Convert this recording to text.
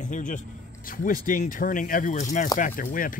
They're just twisting, turning everywhere. As a matter of fact, they're way up